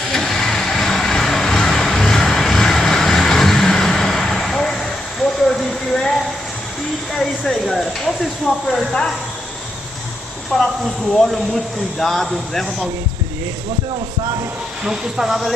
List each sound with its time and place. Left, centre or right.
0.1 s vehicle: centre
5.4 s a sound: centre
7.2 s a sound: centre
8.5 s speech: centre
11.2 s speech: centre
14.8 s speech: centre